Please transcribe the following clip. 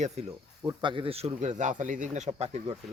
ছিল উট পাখিদের শুরু করে যা চালিয়ে দিন না সব পাখির ঘর ছিল।